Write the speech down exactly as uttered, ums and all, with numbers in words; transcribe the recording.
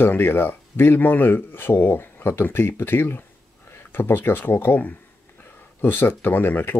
En del här. Vill man nu så att den piper till för att man ska skaka om, så sätter man det med.